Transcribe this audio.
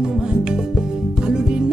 Ɲuman di alu di.